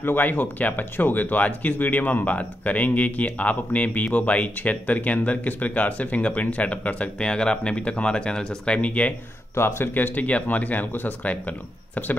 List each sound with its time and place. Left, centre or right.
0.0 s speech: left
9.6 s speech: left
9.9 s speech: left